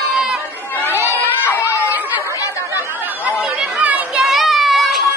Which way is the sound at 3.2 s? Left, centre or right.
Centre.